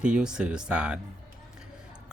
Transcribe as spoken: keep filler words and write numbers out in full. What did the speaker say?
ยุสื่อสาร